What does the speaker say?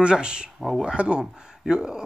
جحش وهو أحدهم.